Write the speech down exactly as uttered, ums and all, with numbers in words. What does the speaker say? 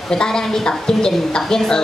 Người ta đang đi tập chương trình, tập game show.